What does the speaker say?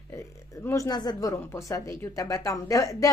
Можна за двором посадити у тебе там, де.